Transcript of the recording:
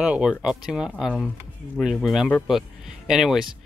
Or Optima, I don't really remember, but anyways.